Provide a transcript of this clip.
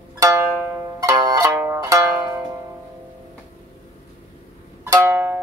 (no speech)